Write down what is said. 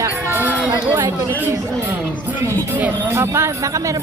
Mabuhay Pilipinas. Okay. Oh, baka meron.